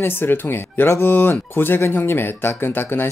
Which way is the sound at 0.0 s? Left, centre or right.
Left.